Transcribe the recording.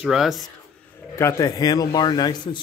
Rust. Got that handlebar nice and